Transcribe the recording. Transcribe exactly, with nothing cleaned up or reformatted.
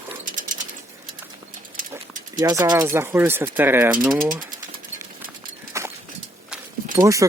Я зараз знаходжуся в Теремному. Пошук.